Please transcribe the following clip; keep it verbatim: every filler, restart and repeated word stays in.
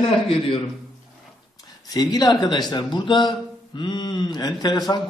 Neler görüyorum. Sevgili arkadaşlar, burada hmm, enteresan.